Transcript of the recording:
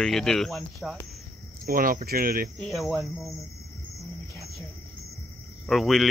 You do. One shot. One opportunity. Yeah, one moment. I'm gonna catch it. Or will